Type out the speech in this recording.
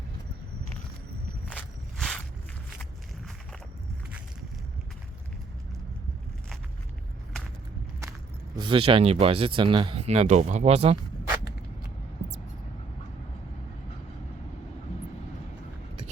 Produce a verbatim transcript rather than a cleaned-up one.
В звичайній базі, це не, не довга база.